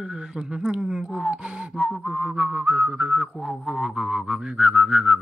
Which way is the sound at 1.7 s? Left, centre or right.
Centre.